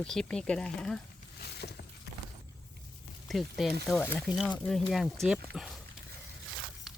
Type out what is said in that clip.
คลิปนี้ก็ได้ฮะ ถืกแตนตอดแล้วพี่น้องเอ้ย อย่างเจ็บ